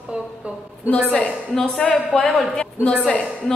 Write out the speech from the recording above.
No sé, no se puede voltear. No sé, no.